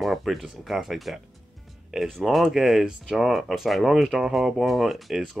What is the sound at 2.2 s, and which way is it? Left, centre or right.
Speech, centre.